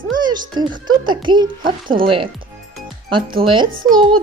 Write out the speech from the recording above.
Знаєш ти, хто такий атлет? Атлет — слово.